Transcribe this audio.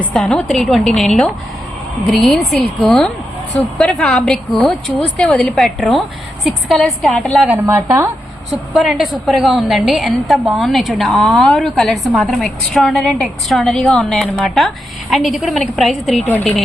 ఇస్తాను 329లో. Green silk, super fabric, చూస్తే వదిలిపెట్టరు. Six colours catalogue అనమాట. సూపర్ అంటే సూపర్ గా ఉందండి. ఎంత బాగున్నాయి చూడండి. ఆరు కలర్స్ మాత్రం ఎక్స్ట్రాడనరీ అంటే ఎక్స్ట్రాడనరీగా ఉన్నాయన్నమాట. అండ్ ఇది కూడా మనకి ప్రైస్ 329.